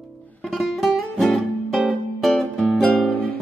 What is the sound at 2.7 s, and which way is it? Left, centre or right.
Music, centre.